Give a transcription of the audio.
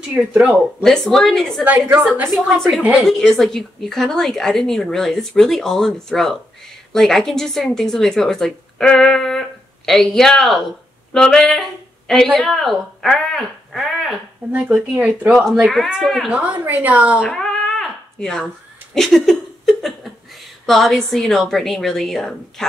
To your throat. Like, this one is like, girl, let me comprehend. It really is like you kind of like, I didn't even realize it's really all in the throat. Like I can do certain things with my throat where it's like, hey yo, hey yo, I'm like looking at your throat. I'm like, what's going on right now? Yeah. But obviously, you know, Brittany really